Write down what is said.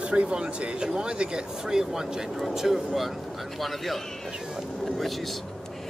Three volunteers, you either get three of one gender or two of one and one of the other. That's right. Which is